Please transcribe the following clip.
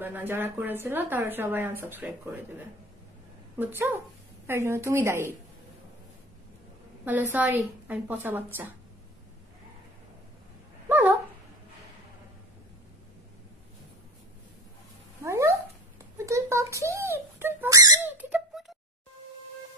না, যারা করেছিল তারা সবাই আনসাবস্ক্রাইব করে দেবে, বুঝছো? এর জন্য তুমি দায়ী। বলো সরি, আমি পচা বাচ্চা। বলো বলো, পুতুল পাখি, পুতুল পাখি।